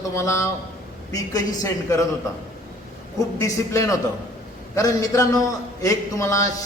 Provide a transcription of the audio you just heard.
तुम्हाला पीकही सेंड करत होता. खूप डिसिप्लिन होतं. कारण मित्रांनो, एक तुम्हाला.